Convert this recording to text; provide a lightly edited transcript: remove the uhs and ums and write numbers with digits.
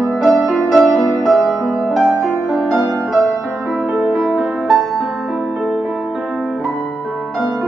(no speech)